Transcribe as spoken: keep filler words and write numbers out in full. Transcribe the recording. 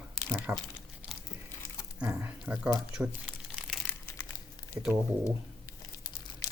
นะครับ อ่า แล้วก็ชุด ไอตัวหู